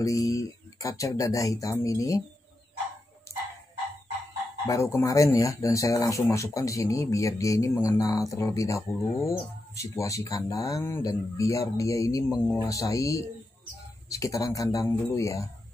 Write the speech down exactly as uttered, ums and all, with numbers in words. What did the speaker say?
Beli kacer dada hitam ini baru kemarin ya, dan saya langsung masukkan di sini biar dia ini mengenal terlebih dahulu situasi kandang dan biar dia ini menguasai sekitaran kandang dulu ya.